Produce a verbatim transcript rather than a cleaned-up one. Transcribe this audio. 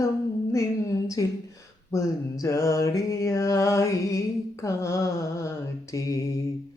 നെഞ്ചിൽ മഞ്ചാടിയായി കാറ്റേ.